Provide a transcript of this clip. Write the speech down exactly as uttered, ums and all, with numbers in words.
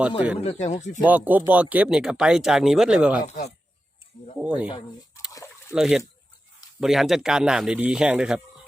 บ่อตื้น มันเหลือแค่หกสิบ บ่อกบบ่อเก็บนี่ก็ไปจากนี้เบิดเลยบ่ครับ ครับ โอ้นี่ เราเฮ็ดบริหารจัดการน้ำได้ดีแห้งเลยครับ